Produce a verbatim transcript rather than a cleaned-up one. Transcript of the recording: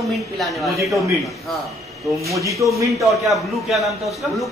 Mint पिलाने वाले। Mojito mint, हाँ। तो मोजिटो मिंट और क्या ब्लू, क्या नाम था उसका? ब्लू।